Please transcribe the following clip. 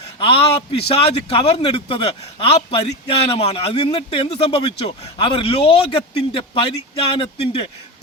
ആ പിശാച് കവർന്നെടുത്തത് ആ പരിജ്ഞാനമാണ്. അത് നിന്നിട്ട് എന്ത് സംഭവിച്ചു? അവർ ലോകത്തിന്റെ പരിജ്ഞാനത്തിന്റെ